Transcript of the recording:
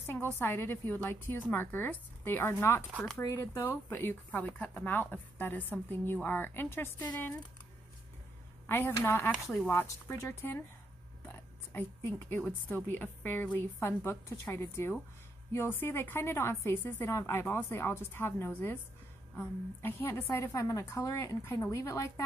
Single-sided if you would like to use markers. They are not perforated though, but you could probably cut them out if that is something you are interested in. I have not actually watched Bridgerton, but I think it would still be a fairly fun book to try to do. You'll see they kind of don't have faces, they don't have eyeballs, they all just have noses. I can't decide if I'm going to color it and kind of leave it like that.